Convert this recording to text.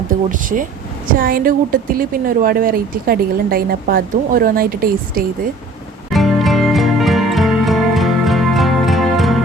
അത് കുടിച്ച് ചായന്റെ കൂട്ടത്തിൽ പിന്നെ ഒരുപാട് വെറൈറ്റി കടികളുണ്ടായിന്. അപ്പോൾ അതും ഓരോന്നായിട്ട് ടേസ്റ്റ് ചെയ്ത്.